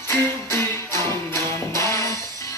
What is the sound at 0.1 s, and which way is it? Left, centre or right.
Music, left.